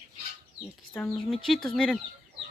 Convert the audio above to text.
Y aquí están los michitos, miren.